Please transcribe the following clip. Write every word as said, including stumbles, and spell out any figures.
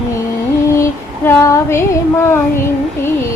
రావే మా ఇంటి.